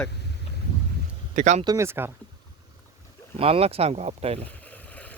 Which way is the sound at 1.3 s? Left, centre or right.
Right.